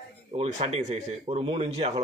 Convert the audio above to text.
உங்களுக்கு starting size ஒரு 3 inch அகலம்.